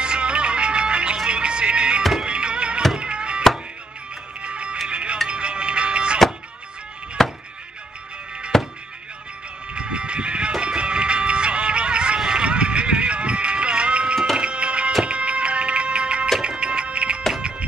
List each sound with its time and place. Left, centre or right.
0.0 s music: right
7.2 s music: centre
8.5 s music: centre
9.8 s sheep: right
10.6 s music: right